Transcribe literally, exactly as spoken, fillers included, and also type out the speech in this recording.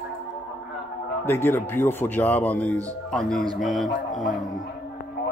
They did a beautiful job on these, on these, man. Um,